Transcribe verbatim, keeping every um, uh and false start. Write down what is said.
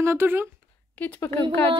Durun. Geç bakalım kardeşim.